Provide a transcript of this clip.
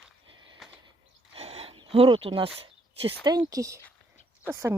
Город у нас чистенький, та самі.